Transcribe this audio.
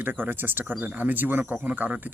করার চেষ্টা করবেন। আমি জীবনে কখনো কারোর থেকে।